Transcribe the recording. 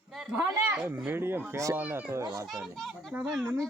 Medium કહેવાના તોય વાંધો નહીં.